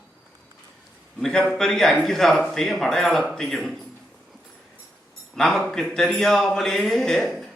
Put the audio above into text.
மிகப்பெரிய அங்கீகாரத்தையும் அடையாளத்தையும் நமக்கு தெரியாமலே.